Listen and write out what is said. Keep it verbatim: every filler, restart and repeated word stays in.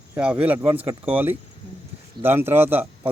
యాభై వేలు అడ్వాన్స్ కట్టుకోవాలి. దాని తర్వాత.